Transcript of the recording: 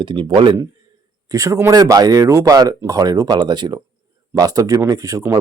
তিনি বলেন, কিশোর কুমারের বাইরের রূপ আর ঘরের রূপ আলাদা ছিল। বাস্তব জীবনে কিশোর কুমার।